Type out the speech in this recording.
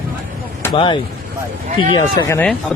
ভাই, কি কি আছে এখানে?